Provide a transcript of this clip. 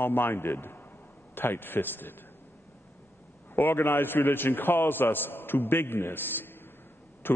Small-minded, tight-fisted. Organized religion calls us to bigness, to